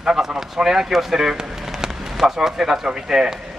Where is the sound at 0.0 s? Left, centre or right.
Centre.